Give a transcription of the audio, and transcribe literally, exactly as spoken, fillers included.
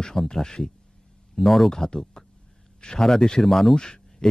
সন্ত্রাসী, নরঘাতক। সারা দেশের মানুষ।